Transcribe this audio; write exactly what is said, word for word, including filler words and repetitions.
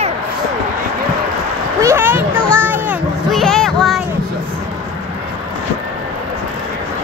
We hate the Lions. We hate Lions.